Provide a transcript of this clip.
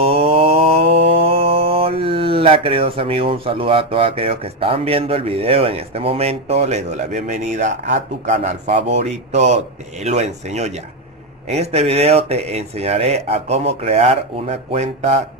Hola queridos amigos, un saludo a todos aquellos que están viendo el video en este momento. Les doy la bienvenida a tu canal favorito, Te lo enseño ya. En este video te enseñaré a cómo crear una cuenta.